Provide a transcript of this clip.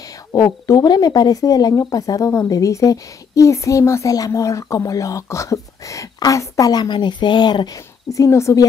Octubre, me parece, del año pasado, donde dice: hicimos el amor como locos hasta el amanecer. Si nos hubiera